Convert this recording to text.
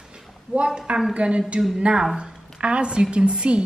What I'm gonna do now, as you can see,